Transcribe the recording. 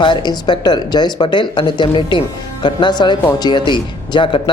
fire inspector Jayesh Patel અને તેમની team ઘટના સ્થળે પહોંચી હતી, જ્યાં ઘટના